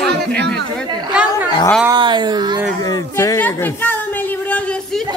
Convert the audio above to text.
Ay, sí. ¿De qué pecado me libró Diosito?